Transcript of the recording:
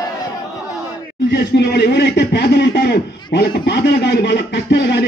చేసుకునే వాళ్ళు ఎవరైతే పేదలు ఉంటారో వాళ్ళ బాధలు కానీ వాళ్ళ కష్టాలు కానీ.